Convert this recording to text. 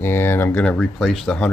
And I'm going to replace the